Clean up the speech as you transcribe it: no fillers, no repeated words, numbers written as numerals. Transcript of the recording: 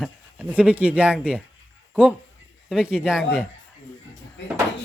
อันนี้สิไปกรีดยางติคุ้มสิไปกรีดยางติ